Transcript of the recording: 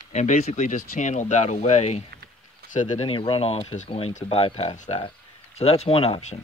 And basically just channeled that away so that any runoff is going to bypass that. So that's one option.